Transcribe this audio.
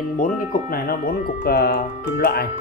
Bốn cái cục này nó bốn cục kim loại.